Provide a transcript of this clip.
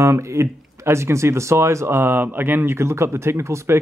As you can see, the size, again, you could look up the technical specs.